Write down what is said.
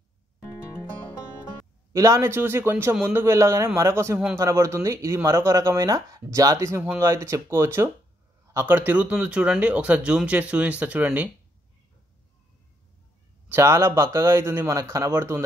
ఇలానే చూసి కొంచెం ముందుకు వెళ్ళగానే మరొక సింహం కనబడుతుంది. ఇది మరొక రకమైన జాతి సింహంగా అయితే చెప్పుకోవచ్చు. అక్కడ తిరుగుతుంది చూడండి, ఒకసారి జూమ్ చేసి చూపిస్తా చూడండి. చాలా బక్కగా అవుతుంది మనకు కనబడుతుంది.